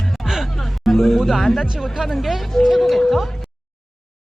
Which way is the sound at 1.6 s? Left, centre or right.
Centre.